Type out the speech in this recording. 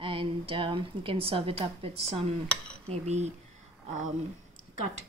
And you can serve it up with some maybe cut